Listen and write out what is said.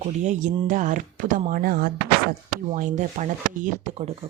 கூடிய இந்த அற்புதமான அதிசக்தி வாய்ந்த பணத்தை ஈர்த்து கொடுக்க.